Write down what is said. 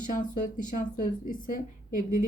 Nişan söz, nişan söz ise evlilik.